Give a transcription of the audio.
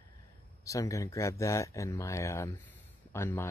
So I'm gonna grab that and my